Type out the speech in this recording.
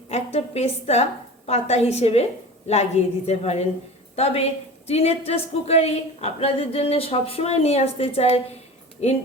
একটা পেস্তা পাতা হিসেবে লাগিয়ে দিতে পারেন। তবে ত্রিনেত্রাস কুকারি আপনাদের জন্য সবসময় নিয়ে আসতে চায়।